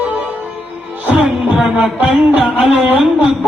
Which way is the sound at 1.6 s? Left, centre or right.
Right.